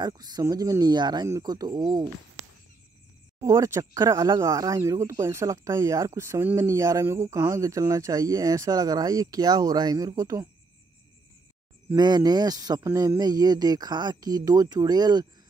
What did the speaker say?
यार कुछ समझ में नहीं आ रहा है मेरे को तो। ओ और चक्कर अलग आ रहा है मेरे को तो। ऐसा लगता है यार कुछ समझ में नहीं आ रहा है मेरे को, कहाँ चलना चाहिए, ऐसा लग रहा है ये क्या हो रहा है मेरे को तो। मैंने सपने में ये देखा कि दो चुड़ैल।